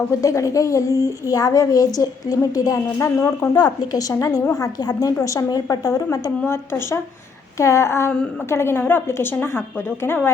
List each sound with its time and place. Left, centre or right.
0.1 s speech: left
3.6 s speech: left
7.6 s a sound: left
8.4 s a woman's voice: left